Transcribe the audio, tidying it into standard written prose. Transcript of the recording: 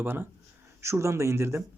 Bana. Şuradan da indirdim.